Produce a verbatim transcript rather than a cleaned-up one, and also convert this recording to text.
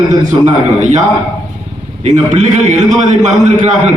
சொன்னார்கள், ஐயா, எங்க பிள்ளைகள் எழுதுவதை மறந்திருக்கிறார்கள்.